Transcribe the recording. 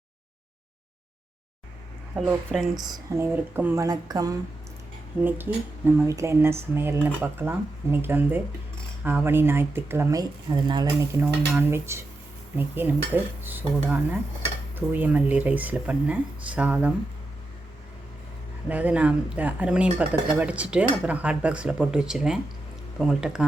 Hello friends, அனைவருக்கும் வணக்கம். இன்றைக்கி நம்ம வீட்டில் என்ன சமையல்னு பார்க்கலாம். இன்றைக்கி வந்து ஆவணி ஞாயிற்றுக்கிழமை, அதனால் இன்றைக்கி no non veg. இன்றைக்கி நமக்கு சூடான தூய மல்லி ரைஸில் பண்ண சாதம். அதாவது நான் இந்த அலுமினியம் பாத்திரத்தில் வடிச்சிட்டு அப்புறம் ஹாட் பாக்ஸில் போட்டு வச்சுருவேன். இப்போ உங்கள்கிட்ட.